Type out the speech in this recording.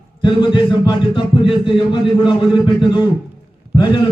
Telugu Desam party తప్పు చేస్తే ఎవరిని కూడా వదిలిపెట్టదు. ప్రజలు.